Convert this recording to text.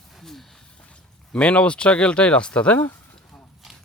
Main অবস্ট্রাকেলটাই রাস্তা, তাই না?